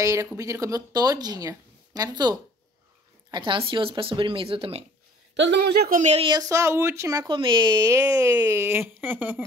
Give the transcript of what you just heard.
Ele a comida, ele comeu todinha. Né, Tutu? Aí tá ansioso pra sobremesa também. Todo mundo já comeu e eu sou a última a comer.